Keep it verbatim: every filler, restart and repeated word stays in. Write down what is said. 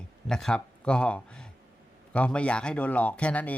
นะครับ ก็ ก็ไม่อยากให้โดนหลอกแค่นั้นเอง